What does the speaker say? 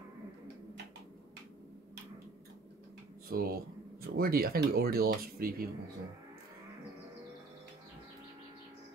So I think we already lost 3 people, so.